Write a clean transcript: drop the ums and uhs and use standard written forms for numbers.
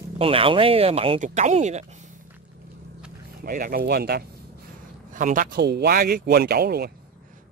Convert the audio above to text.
Con nào nấy bận chuột cống vậy đó. Bẫy đặt đâu quên ta. Thâm thắt thù quá ghét quên chỗ luôn rồi.